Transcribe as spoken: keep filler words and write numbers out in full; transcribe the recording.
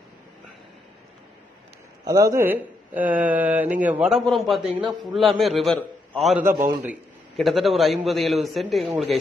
அதாவது நீங்கள் வடபுறம் பார்த்தீங்கன்னா ஃபுல்லாமே ரிவர், ஆறு தான் பவுண்ட்ரி. கிட்டத்தட்ட ஒரு ஐம்பது எழுபது சென்ட் உங்களுக்கு.